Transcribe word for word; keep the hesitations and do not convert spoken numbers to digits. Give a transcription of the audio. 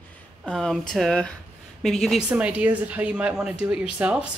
um, to maybe give you some ideas of how you might want to do it yourself. So.